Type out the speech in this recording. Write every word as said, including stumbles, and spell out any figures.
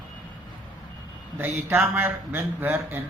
The Itamar Ben-Gvir.